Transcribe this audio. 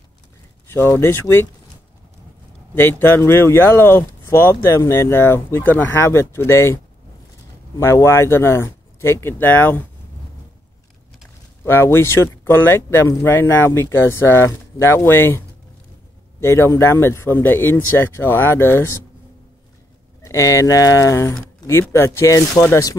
So this week they turn real yellow, four of them, and we're gonna have it today. My wife gonna take it down. Well, we should collect them right now because that way they don't damage from the insects or others, and give a chance for the